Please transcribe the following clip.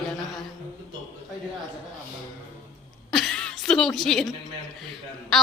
แล้วนะคะ ไปเดือนอาจจะไปอาบน้ำ สู้คิด แมนๆคุยกัน